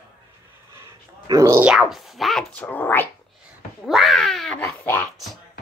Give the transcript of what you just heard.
Meow, that's right. Wobbuffet.